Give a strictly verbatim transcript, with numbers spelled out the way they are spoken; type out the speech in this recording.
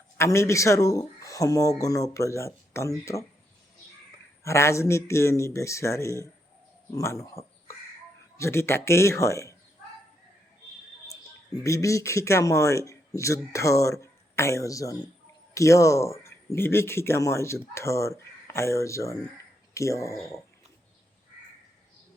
আমি বিচাৰোঁ সমগণ প্ৰজাতন্ত্ৰ, ৰাজনীতিয়ে নিবিচাৰে মানুহক। যদি তাকেই হয়, বিভীষিকাময় যুদ্ধৰ আয়োজন কিয়? বিভীষিকাময় যুদ্ধৰ আয়োজন কিয়?